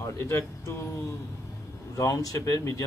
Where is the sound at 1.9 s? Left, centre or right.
Left.